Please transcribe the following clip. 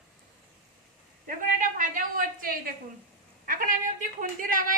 দেখুন এটা ভাজাও হচ্ছে, এই দেখুন। এখন আমি অবধি খুন্তি লাগাই।